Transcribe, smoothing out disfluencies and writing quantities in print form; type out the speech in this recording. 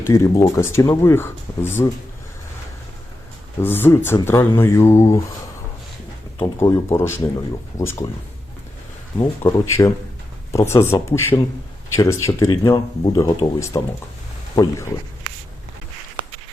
4 блока стінових з центральною тонкою порожниною, вузькою. Ну, коротше, процес запущен. Через 4 дня буде готовий станок. Поїхали.